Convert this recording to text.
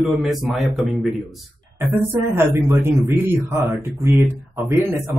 Don't miss my upcoming videos. FSSAI has been working really hard to create awareness among